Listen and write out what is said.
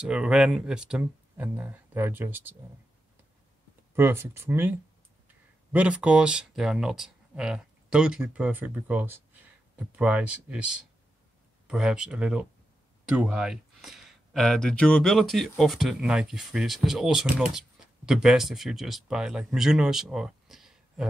Ran with them, and they are just perfect for me. But of course they are not totally perfect because the price is perhaps a little too high. The durability of the Nike Frees is also not the best if you just buy like Mizuno's or